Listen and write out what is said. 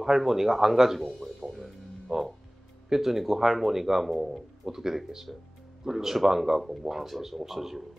할머니가 안 가지고 온 거예요, 돈을. 그랬더니 그 할머니가 뭐 어떻게 됐겠어요? 추방 가고 뭐 하고 해서 없어지고.